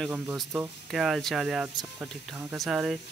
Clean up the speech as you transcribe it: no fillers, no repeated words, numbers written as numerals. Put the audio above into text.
दोस्तों, क्या हाल चाल है आप सबका? ठीक ठाक है सारे।